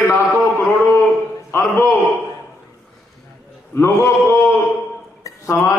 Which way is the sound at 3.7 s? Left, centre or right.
Left.